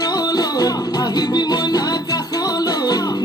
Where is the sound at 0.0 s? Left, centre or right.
Left.